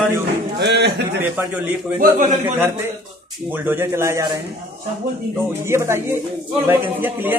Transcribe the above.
Paper जो leak हुए थे उनके घर पे बुलडोजर चलाए जा रहे हैं, तो ये बताइए वैकेंसियाँ क्लियर।